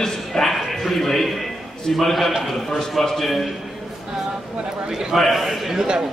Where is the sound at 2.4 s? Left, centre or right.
Centre.